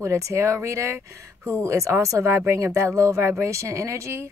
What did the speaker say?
With a tarot reader who is also vibrating at that low vibration energy.